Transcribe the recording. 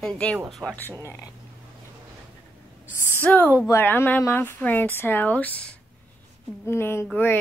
And they was watching that. So, but I'm at my friend's house named Greg.